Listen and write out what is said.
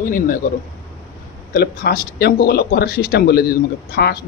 নির্ণয় করো। তাহলে ফার্স্ট এই অঙ্কগুলো করার সিস্টেম বলে দিই তোমাকে। ফার্স্ট।